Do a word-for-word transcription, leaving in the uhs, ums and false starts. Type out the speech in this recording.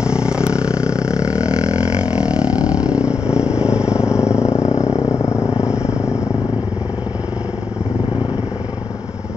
(no speech)